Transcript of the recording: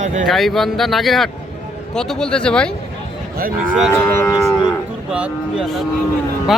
গাইবান্ধা নাগেরহাট। কত বলতেছে ভাই? ভাই 70, 72, 71।